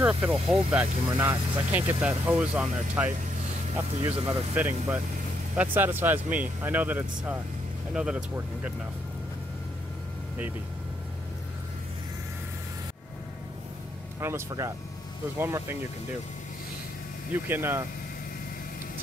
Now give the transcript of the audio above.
Sure if it'll hold vacuum or not, because I can't get that hose on there tight. I have to use another fitting, but that satisfies me. I know that it's working good enough. Maybe. I almost forgot. There's one more thing you can do. You can